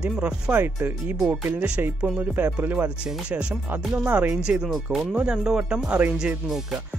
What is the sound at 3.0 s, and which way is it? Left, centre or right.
Speech, centre.